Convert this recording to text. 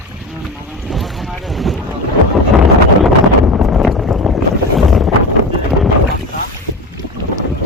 রাস্তা।